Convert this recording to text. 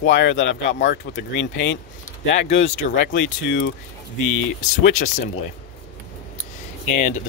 Wire that I've got marked with the green paint, that goes directly to the switch assembly. And the